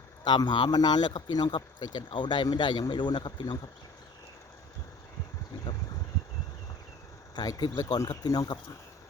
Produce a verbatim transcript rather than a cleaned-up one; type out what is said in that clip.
ตามหามานานแล้วครับพี่น้องครับ แต่จะเอาได้ไม่ได้ยังไม่รู้นะครับ พี่น้องครับ นี่ครับ ถ่ายคลิปไว้ก่อนครับพี่น้องครับ